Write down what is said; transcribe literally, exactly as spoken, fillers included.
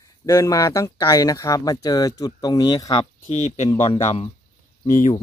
เดินมาตั้งไกลนะครับ มาเจอจุดตรงนี้ครับที่เป็นบอนดำ มีอยู่